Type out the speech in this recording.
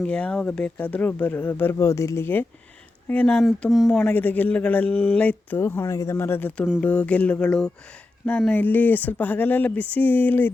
ಯಾವಾಗ ಬೇಕಾದರೂ ಬರ್ಬೋದು ಇಲ್ಲಿಗೆ. ಹಾಗೆ ನಾನು ತುಂಬ ಒಣಗಿದ ಗೆಲ್ಲುಗಳೆಲ್ಲ ಇತ್ತು, ಒಣಗಿದ ಮರದ ತುಂಡು ಗೆಲ್ಲುಗಳು. ನಾನು ಇಲ್ಲಿ ಸ್ವಲ್ಪ ಹಗಲೆಲ್ಲ ಬಿಸಿಲು.